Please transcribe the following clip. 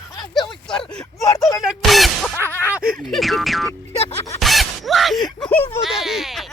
তোর গোড় তোলে না।